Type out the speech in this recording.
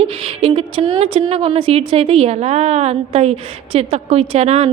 ఇంకా చిన్న చిన్నగా ఉన్న సీడ్స్ అయితే ఎలా అంత తక్కువ ఇచ్చారా.